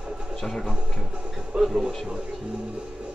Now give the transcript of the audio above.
Charge à grand cœur. Ok, Cherokee.